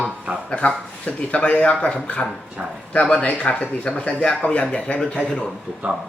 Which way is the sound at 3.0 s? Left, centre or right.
Left.